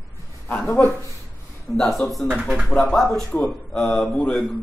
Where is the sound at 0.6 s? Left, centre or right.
Left.